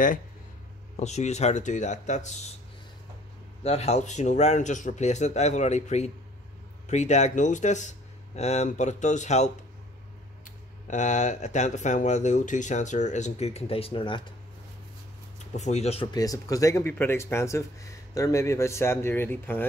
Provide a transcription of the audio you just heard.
Okay, I'll show you how to do that. That helps, you know, rather than just replacing it. I've already pre-diagnosed this, but it does help identifying whether the O2 sensor is in good condition or not before you just replace it, because they can be pretty expensive. They're maybe about 70 or 80 pounds.